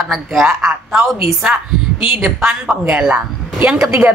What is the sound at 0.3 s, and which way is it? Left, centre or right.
A woman's voice, centre.